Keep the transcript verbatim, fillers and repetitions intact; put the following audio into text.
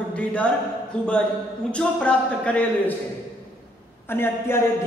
વૃદ્ધિ દર ખૂબ જ ઊંચો પ્રાપ્ત કરેલો છે અને અત્યારે.